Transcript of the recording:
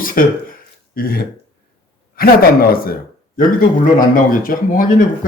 이게 하나도 안 나왔어요. 여기도 물론 안 나오겠죠. 한번 확인해 볼까요?